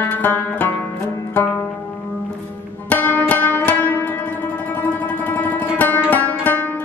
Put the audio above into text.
(no speech)